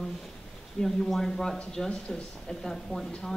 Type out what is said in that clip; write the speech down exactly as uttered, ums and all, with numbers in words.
You know, he wanted brought to justice at that point in time.